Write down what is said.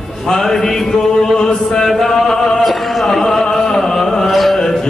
हरि को सदा।